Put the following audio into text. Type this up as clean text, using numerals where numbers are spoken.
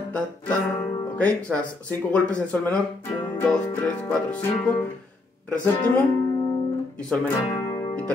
Ta, ta, ¿ok? O sea, 5 golpes en sol menor. 1, 2, 3, 4, 5. Re séptimo y sol menor. Y